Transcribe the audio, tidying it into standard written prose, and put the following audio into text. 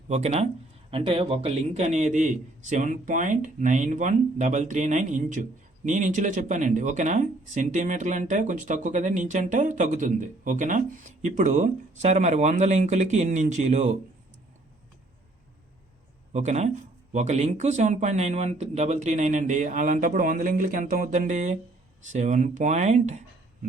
ఓకేనా? అంటే ఒక లింక్ అనేది 7.91339 ఇంచు. నేను ఇంచులో చెప్పానండి, ఓకేనా? సెంటీమీటర్లు అంటే కొంచెం తక్కువ కదండి, ఇంచు అంటే తగ్గుతుంది, ఓకేనా? ఇప్పుడు సార్ మరి 100 లింకులకి ఎన్ని ఇంచీలు? ఓకేనా? ఒక లింక్ 7.91339 అండి. అలాంటప్పుడు 100 లింకులకి ఎంత అవుతుందండి? 7.